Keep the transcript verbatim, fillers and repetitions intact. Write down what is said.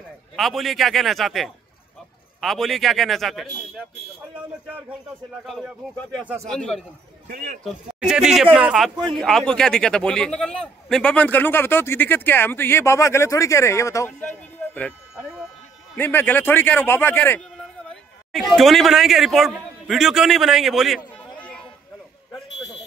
आप बोलिए क्या कहना चाहते हैं, आप बोलिए क्या कहना चाहते हैं। चार घंटा से लगा हुआ भूखा प्यासा। परिचय दीजिए अपना, आप आपको क्या दिक्कत है बोलिए। नहीं बंद कर लूंगा, बताओ दिक्कत क्या है। हम तो ये बाबा गलत थोड़ी कह रहे हैं, ये बताओ। नहीं मैं गलत थोड़ी कह रहा हूँ, बाबा कह रहे हैं। क्यों नहीं बनाएंगे रिपोर्ट, वीडियो क्यों नहीं बनाएंगे बोलिए।